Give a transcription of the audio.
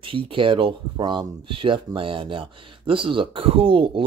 Tea kettle from Chefman. Now, this is a cool